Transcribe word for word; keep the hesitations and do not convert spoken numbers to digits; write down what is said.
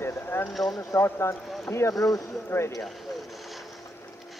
And on the start line, Pia Bruce, Australia.